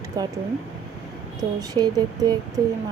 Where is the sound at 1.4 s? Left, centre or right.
Centre.